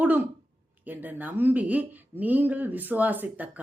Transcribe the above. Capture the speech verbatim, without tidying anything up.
கூடும் என்று நம்பி நீங்கள் விசுவாசித்த.